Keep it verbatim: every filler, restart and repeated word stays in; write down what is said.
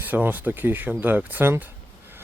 Ось такий Hyundai Accent.